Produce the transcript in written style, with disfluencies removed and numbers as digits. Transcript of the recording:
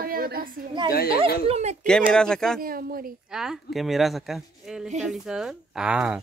Ya llegó. ¿Qué miras acá? ¿Ah? ¿Qué miras acá? El estabilizador. Ah.